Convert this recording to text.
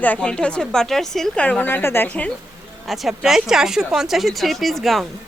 দেখেন, এটা হচ্ছে বাটার সিল্ক, আর ওনাটা দেখেন। আচ্ছা, প্রায় 450 three piece gown.